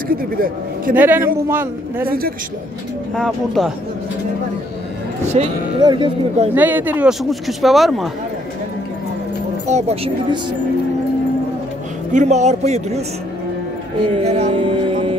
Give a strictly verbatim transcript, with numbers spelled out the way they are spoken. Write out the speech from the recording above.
Sıkıdır bir de. Kepek yok. Nerenin bu mal? Nerenin? Kızılcakışla. Ha burada. Şey, Herkes bilir daim. Ne yediriyorsunuz? Küspe var mı? Aa bak şimdi biz kırma arpa yediriyoruz. Ee,